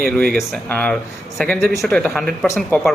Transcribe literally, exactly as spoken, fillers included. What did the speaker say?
রয়ে গেছে। আর সেকেন্ড যে বিষয়টা, এটা hundred percent copper.